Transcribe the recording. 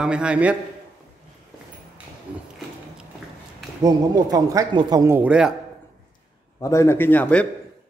32 m. Gồm có một phòng khách, một phòng ngủ đây ạ. Và đây là cái nhà bếp.